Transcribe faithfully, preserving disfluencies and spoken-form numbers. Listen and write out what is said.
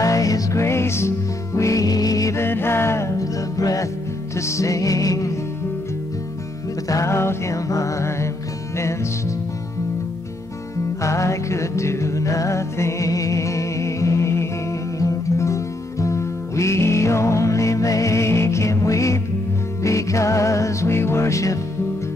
His grace we even have the breath to sing. Without him, I'm convinced I could do nothing. We only make him weep because we worship.